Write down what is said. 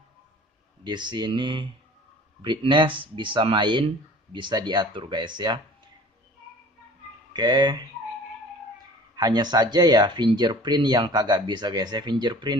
Di sini brightness bisa main, bisa diatur guys ya. Oke. Hanya saja ya fingerprint yang kagak bisa guys ya. Fingerprint